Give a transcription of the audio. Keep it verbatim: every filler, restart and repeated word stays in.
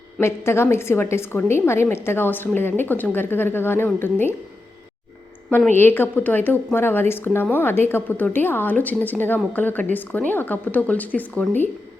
మెత్తగా మిక్సీ పట్టేసుకోండి. మరీ మెత్తగా అవసరం లేదండి, కొంచెం గరక గరకగానే ఉంటుంది. మనం ఏ కప్పుతో అయితే ఉప్మా రవ్వ తీసుకున్నామో అదే కప్పుతోటి ఆలు చిన్న చిన్నగా ముక్కలుగా కట్ చేసుకొని ఆ కప్పుతో కొలిచి తీసుకోండి.